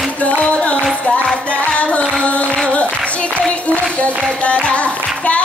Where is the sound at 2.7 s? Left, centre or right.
Left.